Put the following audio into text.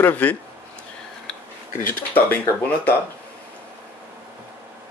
Para ver. Acredito que está bem carbonatado.